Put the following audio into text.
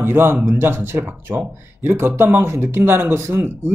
이러한 문장 전체를 박죠. 이렇게 어떤 방식으로 느낀다는 것은.